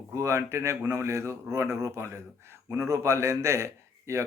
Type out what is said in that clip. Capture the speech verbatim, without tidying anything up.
గు అంటేనే గుణం లేదు, రు అంటే రూపం లేదు. గుణరూపాలు లేనిదే ఈ.